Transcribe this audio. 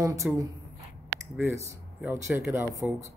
On to this. Y'all check it out, folks.